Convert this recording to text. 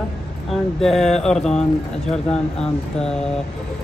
And Jordan and.